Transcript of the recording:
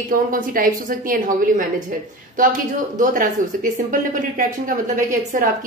कौन कौन सी टाइप्स हो सकती हैं and how will you manage her। तो आपकी जो दो तरह से हो सकती है। Simple nipple retraction का मतलब है कि अक्सर आपकी